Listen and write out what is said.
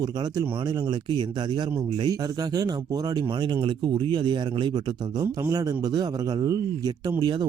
ஒரு காலத்தில் மாநிலங்களுக்கு எந்த அதிகாரமும் இல்லை. அதற்காக நாம் போராடி மாநிலங்களுக்கு உரிய அதிகாரங்களை பெற்றுத் தந்தோம். தமிழ்நாடு என்பது அவர்கள் எட்ட முடியாத